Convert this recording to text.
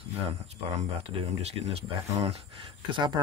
That's what I'm about to do. I'm just getting this back on because I burned.